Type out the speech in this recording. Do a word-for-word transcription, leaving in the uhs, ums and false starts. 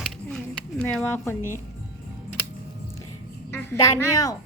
แม่ว่าคนนี้ อ่ะ ดาเนียล